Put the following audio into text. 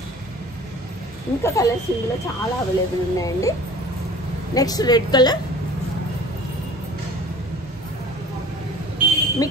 ఇంకా కలర్స్ ఇందులో చాలా అవైలబుల్ ఉన్నాయండి. Next red colour.